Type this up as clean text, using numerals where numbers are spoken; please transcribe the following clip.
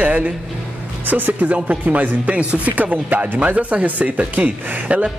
Se você quiser um pouquinho mais intenso, fica à vontade, mas essa receita aqui, ela é